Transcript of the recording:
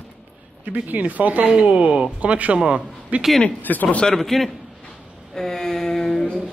De biquíni. Falta o... Como é que chama? Biquíni. Vocês trouxeram o biquíni? É...